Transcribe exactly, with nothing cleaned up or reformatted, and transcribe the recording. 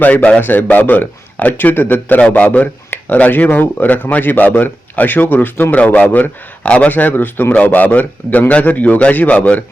Balasaheb Babar, Achyut Dattarao Babar, Rajebhau Rakhmaji Babar, Ashok Rustumrao Babar, Abasaheb Rustumrao Babar, Gangadhar Yogaji Babar.